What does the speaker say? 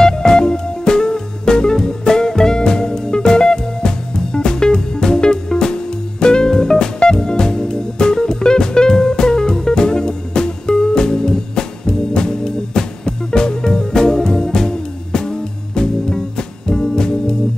(no speech)